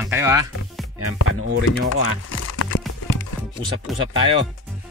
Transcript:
Kayo ha. Yan, panuorin nyo ako ha. Usap-usap tayo.